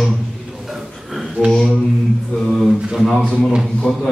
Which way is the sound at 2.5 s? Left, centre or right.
Centre.